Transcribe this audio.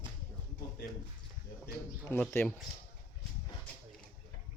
บ่เต็ม เดี๋ยวเต็ม บ่เต็ม